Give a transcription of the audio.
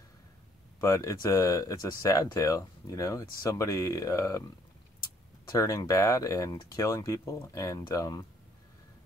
But it's a sad tale, you know. It's somebody turning bad and killing people, and